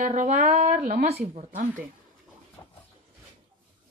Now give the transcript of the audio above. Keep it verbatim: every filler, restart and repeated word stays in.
A robar lo más importante.